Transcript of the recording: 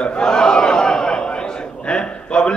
हैं।